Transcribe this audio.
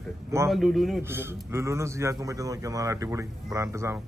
ലുലുവിന് പറ്റില്ല. ലുലുവിനും സിയാക്കും പറ്റി നോക്കിയാൽ നല്ല അടിപൊളി ബ്രാൻഡ് സാധനം.